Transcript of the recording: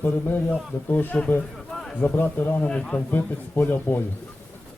Перемир'я для того, щоб забрати ранених та вбитих з поля бою.